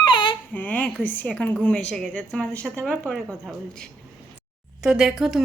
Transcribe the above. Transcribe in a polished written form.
হ্যাঁ খুশি, এখন ঘুম এসে গেছে। তোমাদের সাথে আবার পরে কথা বলছি। তো দেখো।